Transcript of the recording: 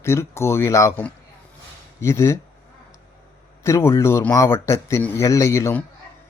திருக்கோவிலாகும். இது திருவள்ளூர் மாவட்டத்தின் எல்லையிலும்